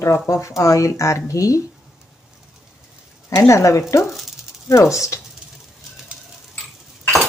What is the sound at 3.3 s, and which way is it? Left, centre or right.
Speech, left.